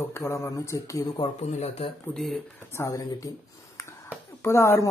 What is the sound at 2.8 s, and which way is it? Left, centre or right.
Speech, left.